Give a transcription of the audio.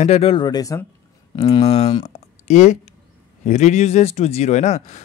Centroidal rotation A reduces to zero, होइन।